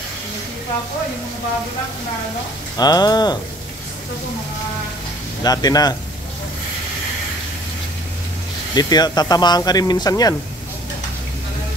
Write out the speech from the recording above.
Sinisipa po, yung mga bago lang na ano. Ah, Ito po mga dati na. Di tatamaan ka rin minsan yan.